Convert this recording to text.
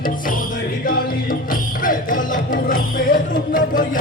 സോദരി കാളി വേതാളപുറം പേറുന്ന.